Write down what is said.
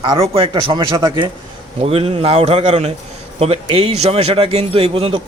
আরও কয়েকটা সমস্যা থাকে মোবিল না ওঠার কারণে। তবে এই সমস্যাটা কিন্তু এই পর্যন্ত।